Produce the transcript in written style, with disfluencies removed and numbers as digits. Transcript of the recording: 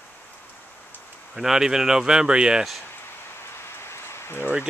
We're not even in November yet. We're